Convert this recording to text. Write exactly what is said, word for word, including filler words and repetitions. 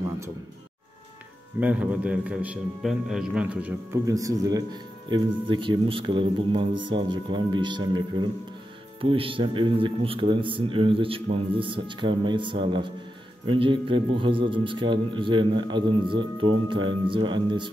Emanet olun. Merhaba değerli kardeşlerim, ben Ercüment Hoca. Bugün sizlere evinizdeki muskaları bulmanızı sağlayacak olan bir işlem yapıyorum. Bu işlem evinizdeki muskaların sizin önünüze çıkmanızı çıkarmayı sağlar. Öncelikle bu hazırladığımız kağıdın üzerine adınızı, doğum tarihinizi ve anne isminizi